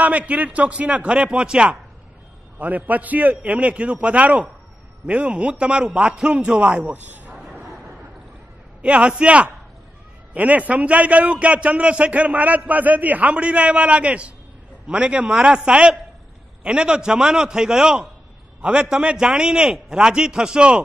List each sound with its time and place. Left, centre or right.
0.0 s a man's voice: right
6.7 s speech: right
7.3 s a sound: centre
8.8 s a man's voice: centre